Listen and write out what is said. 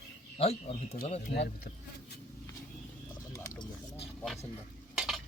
ওই ওর ভিতরে যাবে তোমার।